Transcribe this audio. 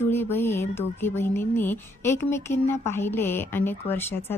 जुळी बहीण. दोघी बहिणींनी एकमेकींना पाहिले. अनेक वर्षाचा.